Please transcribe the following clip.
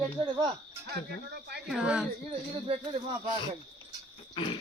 हा.